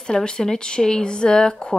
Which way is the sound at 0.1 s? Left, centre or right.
Centre.